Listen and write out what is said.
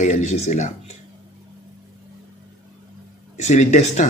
Réaliser cela. C'est le destin.